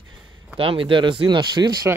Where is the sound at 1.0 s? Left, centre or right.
Right.